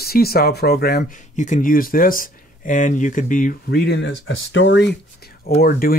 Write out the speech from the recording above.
Seesaw program, you can use this and you could be reading a story or doing